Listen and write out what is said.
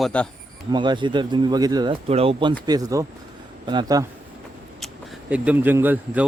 आता मगाशी तर तुम्ही बघितलं, थोडा ओपन स्पेस होतो, पण आता एकदम जंगल जवळ.